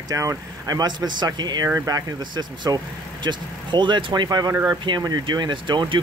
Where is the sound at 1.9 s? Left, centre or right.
Right.